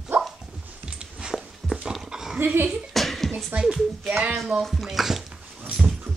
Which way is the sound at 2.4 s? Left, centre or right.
Right.